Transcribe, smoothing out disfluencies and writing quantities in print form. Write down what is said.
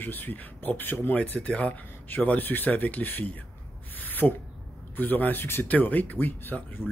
Je suis propre sur moi, etc. Je vais avoir du succès avec les filles. Faux. Vous aurez un succès théorique, oui, ça, je vous